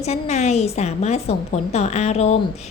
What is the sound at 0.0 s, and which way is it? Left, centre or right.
A woman's voice, left.